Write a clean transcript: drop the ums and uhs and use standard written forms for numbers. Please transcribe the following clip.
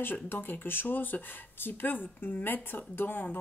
Dans quelque chose qui peut vous mettre dans